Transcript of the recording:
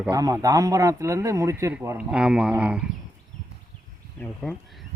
ஆமாம், தாம்பரத்துலேருந்து முடிச்சூருக்கு வரணும். ஆமாம், இருக்கும்.